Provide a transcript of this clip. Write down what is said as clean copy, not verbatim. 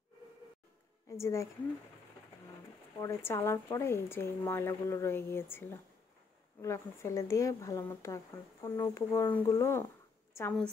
এই যে দেখেন, পরে চালার পরে এই যে ময়লাগুলো রয়ে গিয়েছিল, এগুলো এখন ফেলে দিয়ে ভালো মতো এখন অন্য উপকরণগুলো চামচ।